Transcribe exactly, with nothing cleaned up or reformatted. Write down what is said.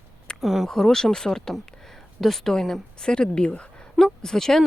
хорошим сортом, достойним серед білих. Ну, звичайно,